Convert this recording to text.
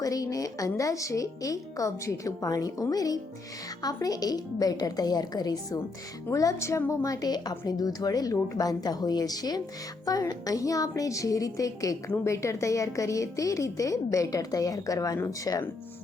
કરીને અંદાજે 1 કપ જેટલું પાણી ઉમેરી આપણે એક બેટર તૈયાર કરીશું. ગુલાબજાંબુ માટે આપણે દૂધ વડે લોટ બાંધતા હોઈએ છીએ, પણ અહીંયા આપણે જે રીતે કેકનું બેટર તૈયાર કરીએ તે રીતે બેટર તૈયાર કરવાનું છે.